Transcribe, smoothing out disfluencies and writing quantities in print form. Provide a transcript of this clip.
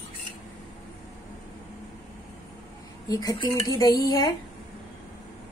ये खट्टी मीठी दही है।